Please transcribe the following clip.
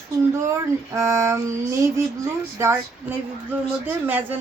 সুন্দর navy blue, dark navy ব্লুর মধ্যে।